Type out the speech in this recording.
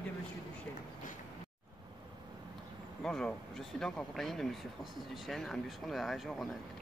De Monsieur Duchesne. Bonjour, je suis donc en compagnie de Monsieur Francis Duchesne, un bûcheron de la région Rhône-Alpes.